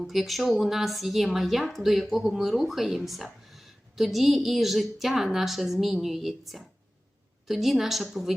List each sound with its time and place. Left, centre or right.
0.0 s a woman's voice: centre